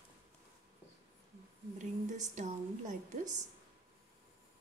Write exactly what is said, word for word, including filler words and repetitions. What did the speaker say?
Bring this down like this.